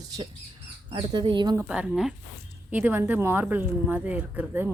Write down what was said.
அடுத்தது இவங்க பாருங்கள், இது வந்து மார்பிள் மாதிரி இருக்கிறது.